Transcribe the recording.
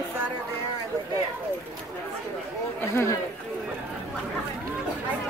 Sat her there and like.